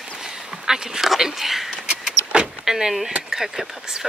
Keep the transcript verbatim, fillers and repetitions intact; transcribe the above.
I can find. And then Coco Pops for